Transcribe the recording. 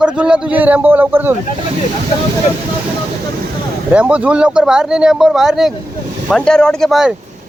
लवकर झुल ना तुझी रॅम्बो, लवकर झुल रॅम्बो, झुल लवकर, बाहेर नाही रॅम्बो, बाहेर निघ म्हणत्या रॉड के बाहेर.